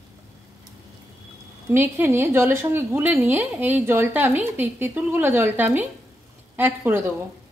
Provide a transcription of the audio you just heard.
মেখে নিয়ে জলের সঙ্গে গুলে নিয়ে এই জলটা আমি, এই তেঁতুলগুলো জলটা আমি অ্যাড করে দেবো।